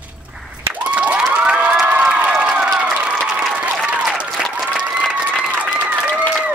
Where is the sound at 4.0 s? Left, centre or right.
Right.